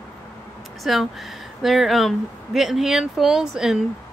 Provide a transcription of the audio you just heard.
So they're getting handfuls and